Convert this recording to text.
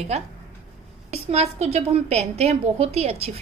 इस मास्क को जब हम पहनते हैं बहुत ही अच्छी।